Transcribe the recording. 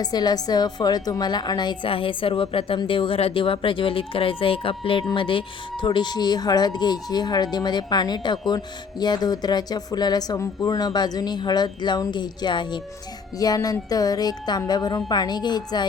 असेल असं फळ तुम्हाला आणायचं आहे. सर्वप्रथम देवघरात दिवा प्रज्वलित करायचा. एका प्लेटमध्ये थोडीशी हळद घ्यायची. हळदीमध्ये पाणी टाकून या धोत्राच्या फुलाला संपूर्ण बाजूनी हळद लावून घ्यायची आहे. यानंतर एक तांब्या भरून पाणी घ्यायचं आहे.